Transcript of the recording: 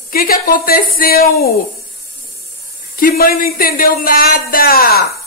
O que que aconteceu? Que mãe não entendeu nada.